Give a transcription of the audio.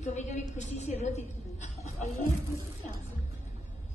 कभी कभी खुशी से रोती थी, तो ये खुशी के आंसू।